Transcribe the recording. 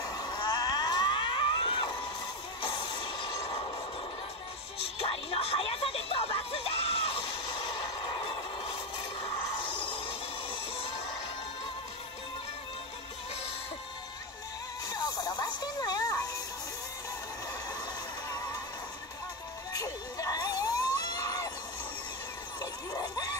光の速さで飛ばすぜ。どこ飛ばしてんのよ。くらえ。